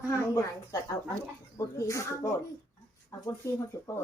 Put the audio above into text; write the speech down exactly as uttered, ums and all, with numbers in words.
มึงบ่กัดเอาเอาคนขี้เขาสิโกด เอาคนขี้เขาสิโกด.